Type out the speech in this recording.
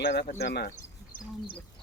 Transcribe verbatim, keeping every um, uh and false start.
లేదా సత్యన్న?